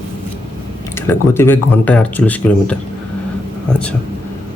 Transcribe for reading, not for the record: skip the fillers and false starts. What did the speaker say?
তাহলে গতিবেগ ঘন্টায় 48 কিলোমিটার। আচ্ছা।